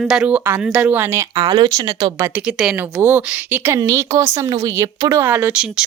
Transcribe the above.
అందరూ అందరూ అనే ఆలోచనతో బతికితే నువ్వు ఇక నీ కోసం నువ్వు ఎప్పుడు ఆలోచించు.